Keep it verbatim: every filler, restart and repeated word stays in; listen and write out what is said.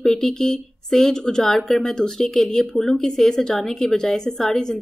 बेटी की सेज उजाड़ कर मैं दूसरी के लिए फूलों की सेज सजाने की बजाय से सारी।